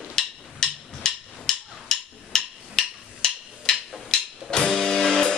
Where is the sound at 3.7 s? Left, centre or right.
Centre.